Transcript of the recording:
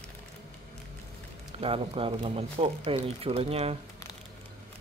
Klaro-klaro naman po. Ayan yung itsura niya.